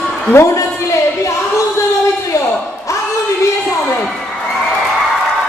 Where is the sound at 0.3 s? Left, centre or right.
Left.